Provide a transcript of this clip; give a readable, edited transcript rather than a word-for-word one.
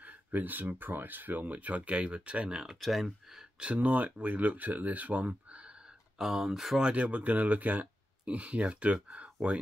Vincent Price film, which I gave a 10 out of 10. Tonight we looked at this one. On Friday we're going to look at, you have to wait.